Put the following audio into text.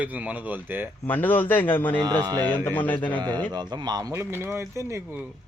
అవుతుంది మన తోలితే. మండి తోలితే ఇంకా మన ఇంట్రెస్ట్ లేదు, ఎంత మంది అయితే అవుతుంది. తోలుతాం. మామూలు మినిమం అయితే నీకు.